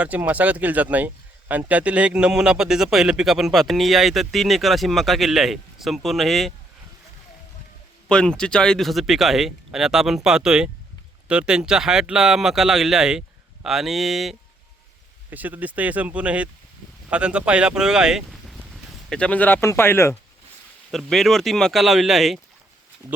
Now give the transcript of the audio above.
प्रकारची मशागत केली जात नाही आणि त्यातील हे एक नमुना पद्धतीचं पहिलं पीक आपण पाहतो. आणि या इथं 3 एकर अशी मका केलेली आहे. संपूर्ण हे 45 दिवसाचं पीक आहे आणि आता आपण पाहतोय तर त्यांच्या हाईटला मका लागलेली आहे आणि हे शेत दिसतंय हे संपूर्ण हे हा त्यांचा पहिला प्रयोग आहे. याच्यामध्ये जर आपण पाहिलं तर बेडवरती मका लावलेली आहे.